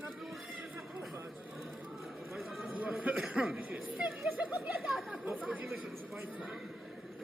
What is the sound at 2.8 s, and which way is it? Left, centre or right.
Speech, right.